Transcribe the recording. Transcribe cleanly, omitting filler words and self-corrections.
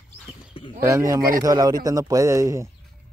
Pero mi amor, sola ahorita no puede, dije.